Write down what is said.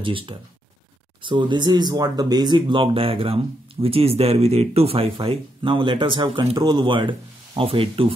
Register. So this is what the basic block diagram which is there with 8255. Now let us have control word of 8255.